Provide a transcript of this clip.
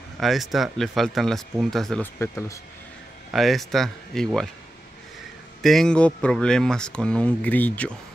A esta le faltan las puntas de los pétalos. A esta igual. Tengo problemas con un grillo.